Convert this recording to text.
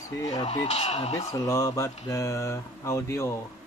See, a bit slow, but the audio.